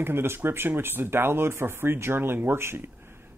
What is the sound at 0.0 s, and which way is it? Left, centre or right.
Speech, right.